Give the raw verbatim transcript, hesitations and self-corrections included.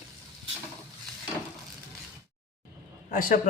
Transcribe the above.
अशा.